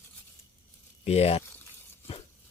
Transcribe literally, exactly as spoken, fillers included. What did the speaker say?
แปด